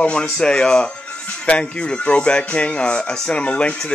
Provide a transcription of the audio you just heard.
I want to say thank you to Throwback King. I sent him a link to